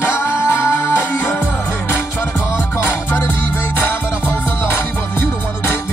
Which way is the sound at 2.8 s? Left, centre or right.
Left.